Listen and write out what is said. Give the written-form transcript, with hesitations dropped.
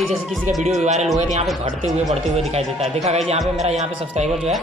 जैसे किसी का वीडियो वायरल हुआ है तो यहाँ पे घटते हुए बढ़ते हुए दिखाई देता है। देखा गाइस यहाँ पे मेरा यहाँ पे सब्सक्राइबर जो है।